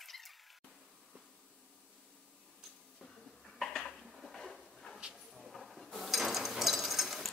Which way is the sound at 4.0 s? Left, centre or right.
Centre.